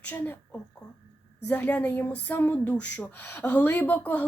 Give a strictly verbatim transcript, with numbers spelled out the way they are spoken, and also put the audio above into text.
Вчене око загляне йому саму душу, глибоко.